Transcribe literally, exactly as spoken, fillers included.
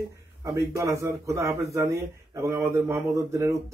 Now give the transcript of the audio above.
আমি ইকবাল হাসান খোদা হাফেজ জানিয়ে এবং আমাদের মোহাম্মদ উদ্দিনের।